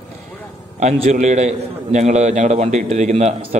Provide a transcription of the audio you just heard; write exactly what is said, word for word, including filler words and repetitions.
അഞ്ചുരുളിയുടെ ഞങ്ങൾ ഞങ്ങളുടെ വണ്ടി ഇട്ടിരിക്കുന്ന സ്ഥലം.